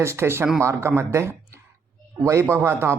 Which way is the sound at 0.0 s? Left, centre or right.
Right.